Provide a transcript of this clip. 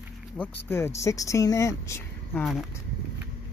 Looks good. 16 inch on it.